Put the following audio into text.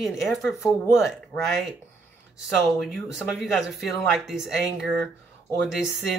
And effort for what, right? So some of you guys are feeling like this anger or this